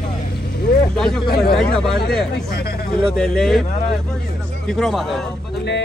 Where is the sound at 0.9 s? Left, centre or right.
Centre.